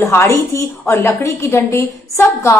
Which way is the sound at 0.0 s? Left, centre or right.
Left.